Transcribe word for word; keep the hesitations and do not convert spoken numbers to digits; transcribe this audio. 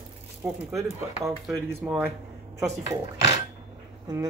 Spork included, but I prefer to use my trusty fork. And